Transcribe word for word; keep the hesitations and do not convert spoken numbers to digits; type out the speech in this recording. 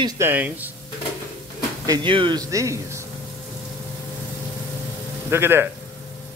These things can use these. Look at that.